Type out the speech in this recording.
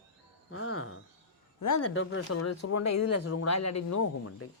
ஆ, அதான் அந்த டாக்டர் சொல்கிறது, சுருண்டா இதில் சுருங்கடா, இல்லாட்டி நோகுமண்டு.